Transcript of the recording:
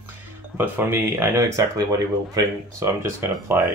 But for me, I know exactly what it will print, so I'm just gonna apply